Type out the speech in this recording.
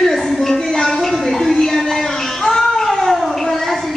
若是无嫁啊，我就袂对你按呢啊。哦，原来是。